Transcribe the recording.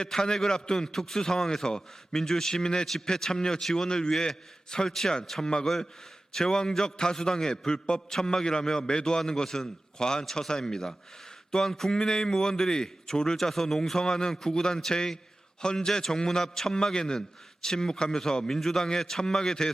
탄핵을 앞둔 특수 상황에서 민주시민의 집회 참여 지원을 위해 설치한 천막을 제왕적 다수당의 불법 천막이라며 매도하는 것은 과한 처사입니다. 또한 국민의힘 의원들이 조를 짜서 농성하는 극우단체의 헌재 정문 앞 천막에는 침묵하면서 민주당의 천막에 대해.